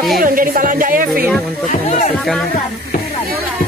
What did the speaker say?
Jadi balanja Evi untuk membersihkan.